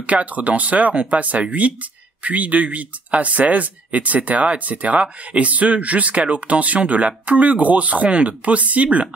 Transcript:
4 danseurs, on passe à 8, puis de 8 à 16, etc., etc., et ce jusqu'à l'obtention de la plus grosse ronde possible.